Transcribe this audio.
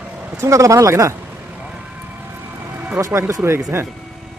চুঙ্গাগুলো বানানো লাগে না, রস পড়া কিন্তু শুরু হয়ে গেছে। হ্যাঁ।